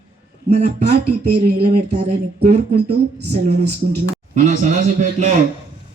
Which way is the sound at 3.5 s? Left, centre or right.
Right.